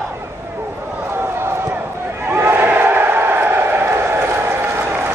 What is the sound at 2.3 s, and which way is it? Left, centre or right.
Crowd, right.